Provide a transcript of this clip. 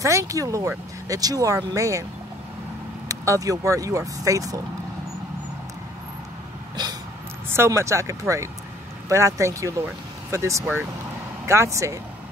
Thank you, Lord, that you are a man of your word. You are faithful. So much I could pray, but I thank you, Lord, for this word. God said,